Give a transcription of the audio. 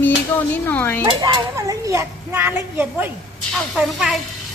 มีก็นิดหน่อย ไม่ได้ให้มันละเอียด งานละเอียดเว้ย เอาใส่ลงไป